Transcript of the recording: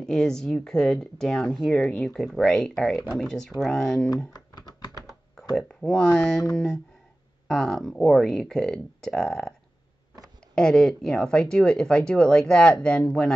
Is you could, down here, you could write, all right, let me just run quip 1, or you could edit, you know, if I do it like that, then when